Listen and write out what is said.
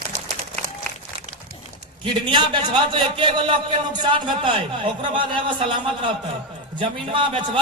किडनिया बेचबा तो एके गो लोग के नुकसान हेतै, ओकरो बाद एगो सलामत रहतै। जमीनवा बेचबा।